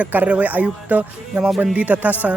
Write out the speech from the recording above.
कार्रवाई आयुक्त जमाबंदी तथा.